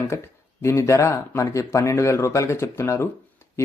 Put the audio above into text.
వెంకట్. దీని ధర మనకి 12,000 రూపాయలుగా చెప్తున్నారు. ఈ